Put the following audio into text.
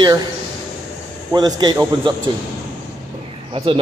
Here, where this gate opens up to. That's a